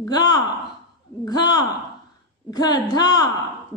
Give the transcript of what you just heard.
ഗ, ഘ, ഗധ.